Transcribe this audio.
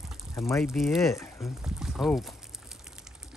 That might be it. Let's hope.